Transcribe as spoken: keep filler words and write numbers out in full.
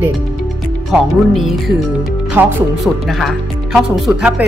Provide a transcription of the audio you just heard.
เด่น ของรุ่นนี้คือ torque สูงสุดนะคะ torque สูงสุดถ้าเป็น